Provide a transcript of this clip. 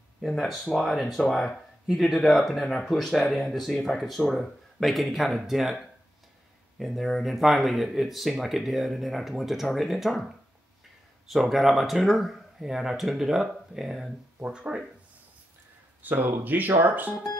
in that slot, and so I heated it up and then I pushed that in to see if I could sort of make any kind of dent in there. And then finally it seemed like it did, and then I went to turn it and it turned. So I got out my tuner and I tuned it up and works great. So G sharps.